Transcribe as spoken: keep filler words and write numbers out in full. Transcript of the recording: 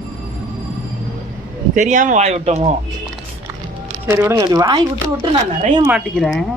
தெரியாமல் வாய் விட்டோமோ? சரி விடுங்க. இப்படி வாய் விட்டு விட்டு நான் நிறைய மாட்டிக்கிறேன்.